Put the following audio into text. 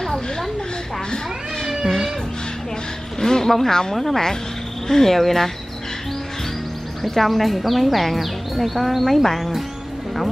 Lâu dữ lắm nó mới tàn hết. Ừ. Bông hồng đó các bạn, nó nhiều vậy nè. Ở trong đây thì có mấy bàn à, ở đây có mấy bàn à.